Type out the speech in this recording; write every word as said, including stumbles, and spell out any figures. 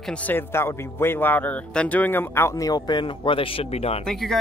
Can say that that would be way louder than doing them out in the open where they should be done. Thank you guys.